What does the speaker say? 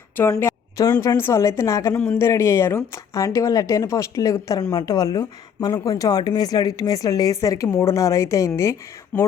చూడండి చూడండి ఫ్రెండ్స్, వాళ్ళైతే నాకన్నా ముందే రెడీ అయ్యారు. ఆంటీ వాళ్ళు అట్టైనా ఫస్ట్ లెగుతారనమాట వాళ్ళు. మనం కొంచెం అటు మేసలాడి ఇటు మేసలాడి లేసేసరికి 3:30 అయితే అయింది.